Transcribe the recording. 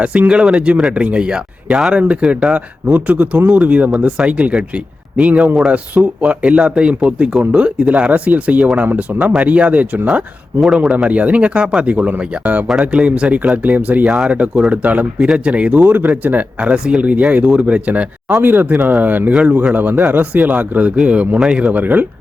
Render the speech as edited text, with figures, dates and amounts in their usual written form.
சிங்கள வனச்சு மிரட்டுறீங்க ஐயா. யாருன்னு கேட்டால் 100க்கு 90% வந்து சைக்கிள் கட்சி. நீங்கள் உங்களோட எல்லாத்தையும் பொத்தி கொண்டு இதில் அரசியல் செய்ய வேணாம்னு சொன்னால், மரியாதையை சொன்னால் உங்களோட மரியாதை நீங்கள் காப்பாற்றி கொள்ளணும் ஐயா. வடக்குலேயும் சரி கிழக்குலேயும் சரி யார்கிட்ட கோல் எடுத்தாலும் பிரச்சனை, ஏதோ ஒரு பிரச்சனை, அரசியல் ரீதியாக ஏதோ ஒரு பிரச்சனை. மாவீர தின நிகழ்வுகளை வந்து அரசியலாக்குறதுக்கு முனைகிறவர்கள்.